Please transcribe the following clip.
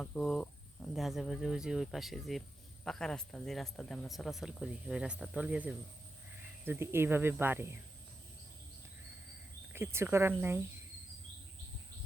দেখা যাবে যে ওই পাশে যে পাকা রাস্তা, যে রাস্তাতে আমরা চলাচল করি, ওই রাস্তা তলিয়ে যাব যদি এইভাবে বাড়ে। কিচ্ছু করার নেই।